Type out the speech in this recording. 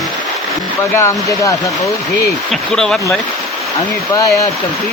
बघा, आमच्याकडे असा पाऊस आहे. कुठं वाचलाय? आम्ही पाय या टपरी.